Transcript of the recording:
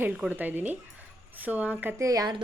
ಹೇಳ್ಕೊಡ್ತಾ ಇದ್ದೀನಿ. ಸೊ ಆ ಕತೆ ಯಾರ್ದು?